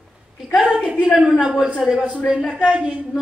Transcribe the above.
Que cada que tiran una bolsa de basura en la calle, no